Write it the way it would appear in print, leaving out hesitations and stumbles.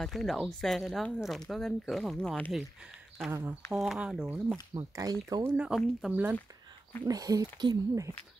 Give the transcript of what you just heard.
Cứ đậu xe đó rồi có cánh cửa ở ngoài thì hoa đồ nó mọc mà cây cối nó um tùm lên, nó đẹp chi cũng đẹp.